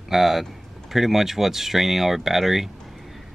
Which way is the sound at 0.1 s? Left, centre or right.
Centre.